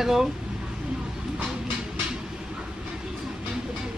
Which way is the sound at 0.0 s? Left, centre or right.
Centre.